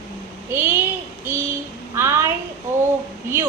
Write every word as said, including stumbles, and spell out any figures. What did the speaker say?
A E I O U.